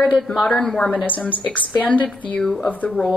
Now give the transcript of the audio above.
Modern Mormonism's expanded view of the role